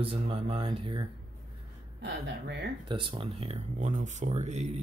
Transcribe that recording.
Losing my mind here. That rare? This one here, 104.80.